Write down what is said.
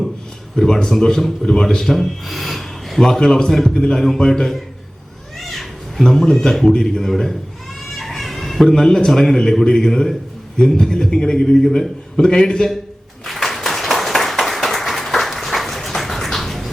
ഒരുപാട് സന്തോഷം, ഒരുപാട് ഇഷ്ടം. വാക്കുകൾ അവസാനിപ്പിക്കുന്നില്ല. അതിനു മുമ്പായിട്ട് നമ്മളെന്താ കൂടിയിരിക്കുന്നത് ഇവിടെ? ഒരു നല്ല ചടങ്ങിനല്ലേ കൂടിയിരിക്കുന്നത്? എന്തായാലും ഇങ്ങനെ ഇരിക്കുന്നത്? ഒന്ന് കൈയടിച്ചേ.